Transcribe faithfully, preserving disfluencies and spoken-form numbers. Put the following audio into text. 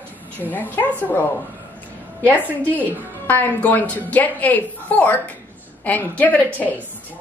Tuna casserole. Yes, indeed. I'm going to get a fork and give it a taste.